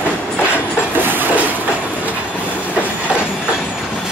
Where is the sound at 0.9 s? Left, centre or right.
Right.